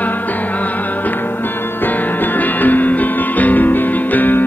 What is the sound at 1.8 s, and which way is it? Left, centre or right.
Music, left.